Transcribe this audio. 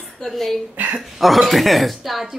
The name. Okay.